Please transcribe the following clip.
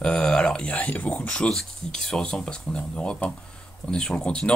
Alors, il y a beaucoup de choses qui se ressemblent parce qu'on est en Europe, hein. On est sur le continent.